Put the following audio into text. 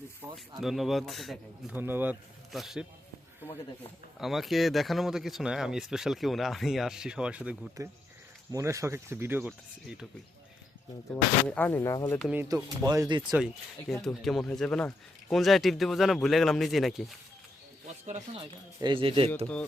ধন্যবাদ, ধন্যবাদ তাশরিফ। তোমাকে দেখাই। আমাকে দেখানোর মতো কিছু না, আমি স্পেশাল কেউ না, আমি আসছি সবার সাথে ঘুরতে, মনের শখে কিছু ভিডিও করতেছি, এইটুকুই। তোমাকে আমি আনি না হলে তুমি তো বয়স দিচ্ছই, কিন্তু কেমন হয়ে যাবে না? কোন জায়গায় টিপ দেবো জানো, ভুলে গেলাম নিজেই নাকি। এই যে এটাই তো।